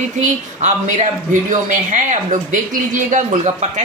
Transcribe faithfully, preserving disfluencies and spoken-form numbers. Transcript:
थी। आप मेरा वीडियो में है, आप लोग देख लीजिएगा गोलगप्पा।